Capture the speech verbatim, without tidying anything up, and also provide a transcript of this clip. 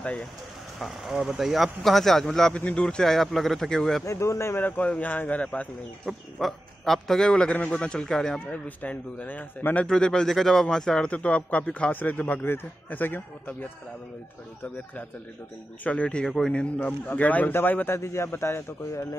बताइए। हाँ और बताइए, आप कहाँ से आज, मतलब आप इतनी दूर से आए, आप लग रहे थके हुए? नहीं दूर नहीं, मेरा कोई यहाँ घर है पास में ही। आप थके हुए लग रहे हैं मेरे को, इतना चल के आ रहे हैं आप। अरे स्टैंड दूर है ना यहाँ से। मैंने थोड़ी देर पहले देखा जब आप वहाँ से आ रहे थे तो आप काफ़ी खांस रहे थे, भाग रहे थे, ऐसा क्यों? वो तबीयत खराब है मेरी, थोड़ी तबीयत खराब चल रही है दो तीन दिन। चलिए ठीक है, कोई नहीं। अब दवाई दवाई बता दीजिए, आप बता रहे हैं तो कोई।